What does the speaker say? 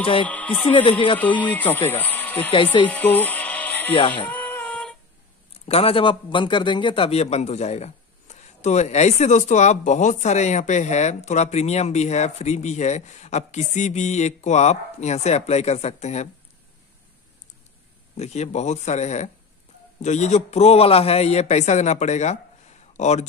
चाहे किसी ने देखेगा तो ही चौंकेगा कि कैसे इसको किया है। गाना जब आप बंद कर देंगे तब ये बंद हो जाएगा। तो ऐसे दोस्तों आप बहुत सारे यहाँ पे है, थोड़ा प्रीमियम भी है, फ्री भी है, आप किसी भी एक को आप यहाँ से अप्लाई कर सकते हैं। देखिए बहुत सारे हैं। जो ये जो प्रो वाला है ये पैसा देना पड़ेगा, और।